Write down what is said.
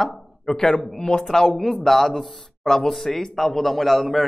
Eu quero mostrar alguns dados para vocês, tá? Vou dar uma olhada no